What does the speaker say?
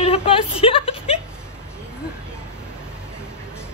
La pasión.